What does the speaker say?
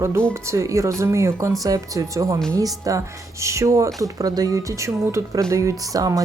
Продукцію і розумію концепцію цього міста, що тут продають і чому тут продають саме.